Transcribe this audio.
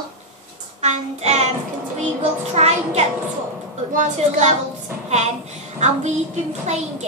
And we will try and get this up to level 10, and we've been playing it.